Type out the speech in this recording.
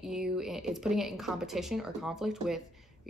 It's putting it in competition or conflict with